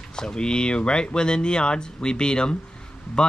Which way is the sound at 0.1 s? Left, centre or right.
Centre.